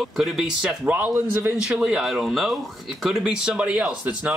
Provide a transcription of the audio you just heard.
Could it be Seth Rollins eventually? I don't know. Could it be somebody else that's not